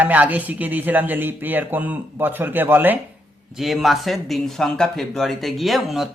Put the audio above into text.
আমি আগেই শিখিয়ে দিয়েছিলাম যে লিপ ইয়ার কোন বছরকে বলে, যে মাসের দিন সংখ্যা ফেব্রুয়ারিতে গিয়ে।